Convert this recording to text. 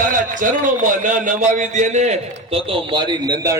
તારા ચરણોમાં ન નમાવી દે ને તો મારી નંદાણી.